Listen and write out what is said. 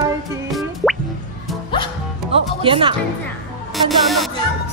哦，天哪！看这样。